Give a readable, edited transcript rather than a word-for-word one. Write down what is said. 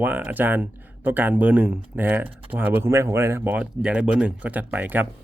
ว่าอาจารย์ต้องการเบอร์1นะฮะโทรหาเบอร์คุณแม่ผมก็ได้นะบอกว่าอยากได้เบอร์1ก็จัดไปครับ